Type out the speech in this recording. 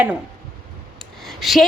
সেই।